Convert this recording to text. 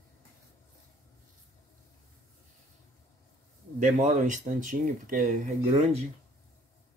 Demora um instantinho porque é grande.